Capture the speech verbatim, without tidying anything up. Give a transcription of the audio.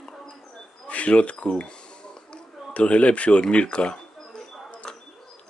W środku trochę lepszy od Mirka.